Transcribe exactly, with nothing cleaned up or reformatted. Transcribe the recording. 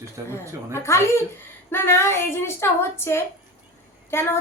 চেষ্টা করছে অনেক। আর খালি না না এই জিনিসটা হচ্ছে কেন?